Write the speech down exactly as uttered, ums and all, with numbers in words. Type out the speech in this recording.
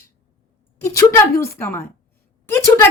কিছুটা ভিউজ কামায়, কিছুটা।